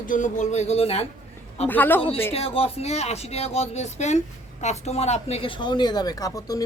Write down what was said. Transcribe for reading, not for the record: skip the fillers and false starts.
জন্য বলবো এগুলো নেন। আপনি 40 ভালো হবে। টাকা গজ নিয়ে 80 টাকা গজ বেচবেন, কাস্টমার আপনাকে সহ নিয়ে যাবে। কাপড় তো।